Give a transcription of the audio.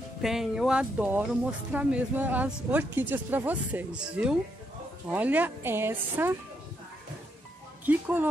Tem, eu adoro mostrar mesmo as orquídeas para vocês, viu? Olha essa, que color.